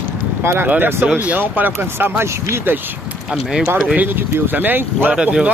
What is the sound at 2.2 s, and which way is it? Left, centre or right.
Speech, right.